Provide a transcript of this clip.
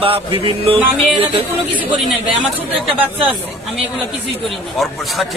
বা বিভিন্ন আমি এর আগে কোনো কিছু করি নাই ভাই, আমার ছোট একটা বাচ্চা আছে, আমি এগুলো কিছুই করি না।